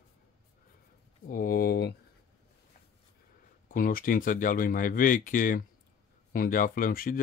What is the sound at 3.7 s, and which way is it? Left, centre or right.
Speech, left.